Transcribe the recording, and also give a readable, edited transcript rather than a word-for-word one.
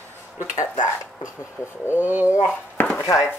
Look at that. Okay.